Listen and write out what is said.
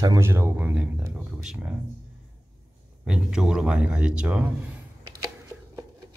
잘못이라고 보면 됩니다. 이렇게 보시면 왼쪽으로 많이 가 있죠.